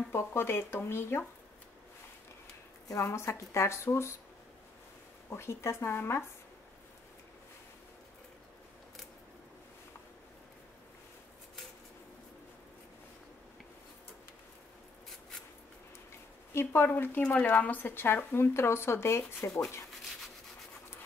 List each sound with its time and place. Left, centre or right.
0.1 s speech: left
3.1 s speech: left
5.3 s speech: left
16.5 s speech: left